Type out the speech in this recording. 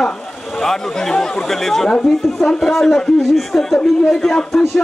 À notre niveau pour que les jeunes. L'arbitre central qui jusque Camille était en touche.